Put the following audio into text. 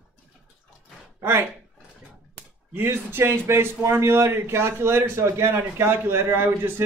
All right. Use the change base formula to your calculator. So again, on your calculator, I would just hit